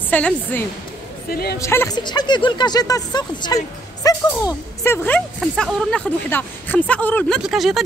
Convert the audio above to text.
سلام الزين. سلام. شحال أختي، شحال كيقول الكاجيطه السوق؟ شحال؟ 5 euros، c'est vrai؟ 5 اورو ناخذ وحده، 5 اورو البنات الكاجيطه.